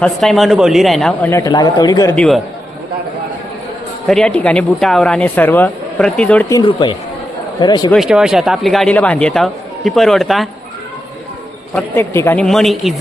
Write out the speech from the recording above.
First time अनुभवली राही ना अनट लागत तेवढी गर्दीवर. तर या ठिकाणी बुटा आवराने सर्व प्रतिजोड 3 रुपये. तर अशी गोष्ट वर्षात आपली गाडीला बांध येत ती परवडता. प्रत्येक ठिकाणी मनी इज.